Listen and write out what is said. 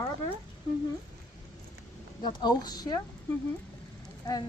Rabarber. Dat oogst je. En